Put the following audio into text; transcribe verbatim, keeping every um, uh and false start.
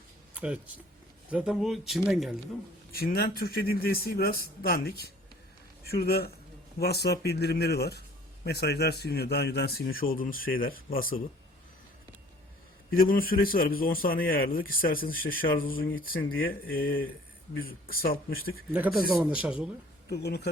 Evet. Zaten bu Çin'den geldi, değil mi? Çin'den Türkçe dil desteği biraz dandik. Şurada WhatsApp bildirimleri var. Mesajlar siliniyor. Daha önceden silmiş olduğumuz şeyler WhatsApp'ı. Bir de bunun süresi var. Biz on saniye ayarladık. İsterseniz işte şarj uzun gitsin diye e, biz kısaltmıştık. Ne kadar Siz- zamanda şarj oluyor? Dur, onu.